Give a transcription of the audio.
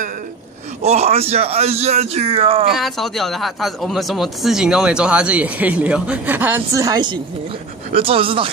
我好想按下去啊！看他超屌的，他我们什么事情都没做，他自己也可以留，他自嗨型。重点是他。